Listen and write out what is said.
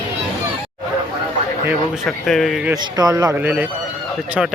हे बघू शकता, वेगवेगळे स्टॉल लागलेले. ते छोट्या.